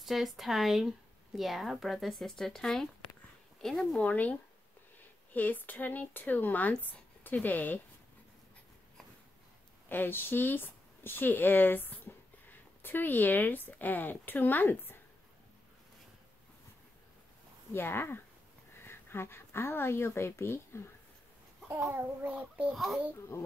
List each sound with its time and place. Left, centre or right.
0.0 s speech: centre
4.0 s a woman's voice: left
9.8 s speech: left
17.7 s a woman's voice: left
22.2 s speech: right
23.3 s speech: left